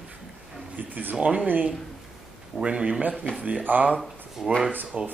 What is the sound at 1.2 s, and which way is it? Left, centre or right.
Speech, right.